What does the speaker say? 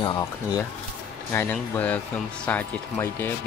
អ្នកនរគ្នាថ្ងៃហ្នឹងបើខ្ញុំសារជាថ្មីទេ។